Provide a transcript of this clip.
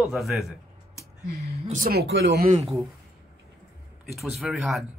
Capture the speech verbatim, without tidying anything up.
Za zeze. Kusema ukweli wa Mungu, it was very hard.